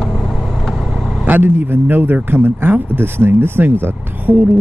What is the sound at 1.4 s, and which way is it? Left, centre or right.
Speech, right.